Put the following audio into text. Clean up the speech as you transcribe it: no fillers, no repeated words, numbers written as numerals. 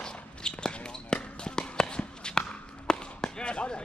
Yes.